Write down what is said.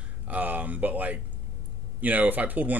But like, you know, if I pulled one